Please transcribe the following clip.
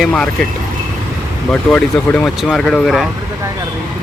हे मार्केट भटवाडीचं पुढे मच्छी मार्केट वगैरे आहे. काय?